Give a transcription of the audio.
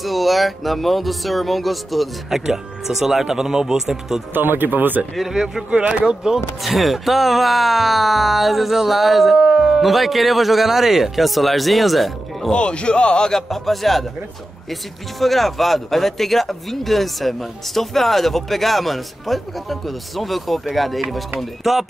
Celular na mão do seu irmão gostoso. Aqui, ó. Seu celular tava no meu bolso o tempo todo. Toma aqui pra você. Ele veio procurar igual tonto. Toma! Seu celular, Zé. Não vai querer, eu vou jogar na areia. Quer o celularzinho, Zé? Ô, ó, rapaziada. Esse vídeo foi gravado, mas vai ter vingança, mano. Vocês estão ferrados, eu vou pegar, mano. Você pode ficar tranquilo, vocês vão ver o que eu vou pegar dele e vou esconder. Top.